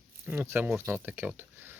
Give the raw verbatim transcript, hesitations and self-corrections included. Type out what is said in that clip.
Ну, це можна отаке от.